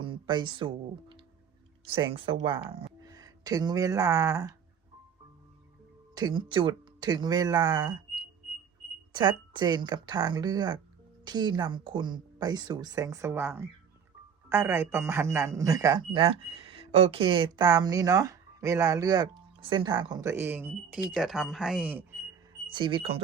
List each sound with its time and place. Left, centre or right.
0.0 s speech: centre
6.1 s speech: centre
9.1 s speech: centre
22.6 s speech: centre